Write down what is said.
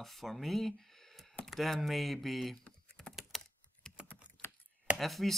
For me. Then maybe FV.